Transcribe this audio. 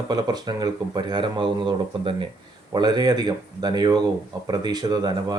പല പ്രശ്നങ്ങൾക്കും പരിഹാരമാകുന്നതോടൊപ്പം തന്നെ വളരെയധികം ധനയോഗവും അപ്രതീക്ഷിത.